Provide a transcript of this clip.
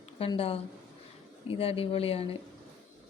കണ്ടോ, ഇത് അടിപൊളിയാണ്.